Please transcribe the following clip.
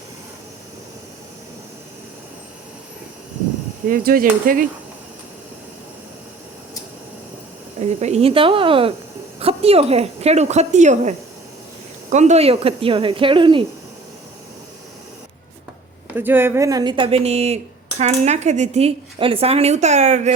એ જોઈ જેમ થઈ ગઈ. અહીં તો ખતિયો હે, ખેડૂ ખતિયો હે, કંદોયો ખતિયો હે, ખેડૂ નહીં. તો જો એ ભે ને નીતાબેની ખાંડ નાખી દીધી, એટલે સાહણી ઉતાર.